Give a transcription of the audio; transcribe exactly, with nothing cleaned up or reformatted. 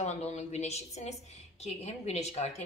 Zamanda onun güneşisiniz ki hem güneş kartı.